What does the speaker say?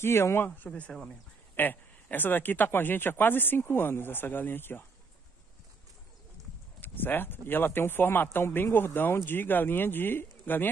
Aqui é uma... Deixa eu ver se é ela mesmo. É, essa daqui tá com a gente há quase 5 anos, essa galinha aqui, ó. Certo? E ela tem um formatão bem gordão de galinha